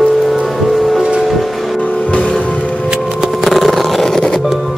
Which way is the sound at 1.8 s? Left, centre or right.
Left.